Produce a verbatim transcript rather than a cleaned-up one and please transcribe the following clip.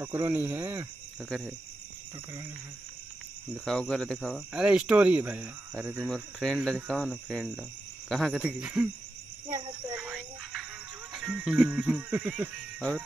ककरो नहीं है। ककर है? ककरो नहीं है। दिखाओ कर दिखावा। अरे स्टोरी है भाई। अरे तुम्हार फ्रेंड ला दिखाओ ना, फ्रेंड ला कहाँ कते। और।